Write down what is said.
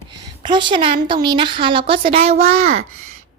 เพราะฉะนั้นตรงนี้นะคะเราก็จะได้ว่า